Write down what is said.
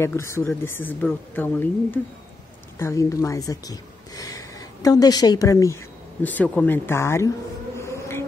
A grossura desses brotão lindo, tá vindo mais aqui. Então deixa aí pra mim no seu comentário.